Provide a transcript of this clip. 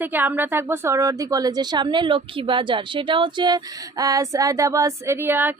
থেকে আমরা থাকবো সোহরাওয়ার্দী কলেজের সামনে লক্ষ্মী বাজার। সেটা হচ্ছে সায়দাবাদ এরিয়া।